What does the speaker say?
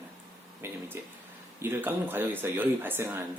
왜냐면 이제 이를 깎는 과정에서 열이 발생하는데.